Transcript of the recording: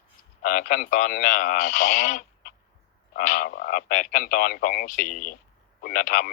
ขั้นตอน ของ8ขั้นตอนของ4คุณธรรม